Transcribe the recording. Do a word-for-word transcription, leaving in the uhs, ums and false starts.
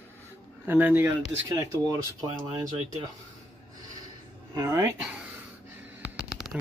And then you gotta disconnect the water supply lines right there. All right.